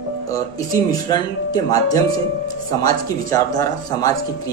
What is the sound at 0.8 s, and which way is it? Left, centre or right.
Speech, centre.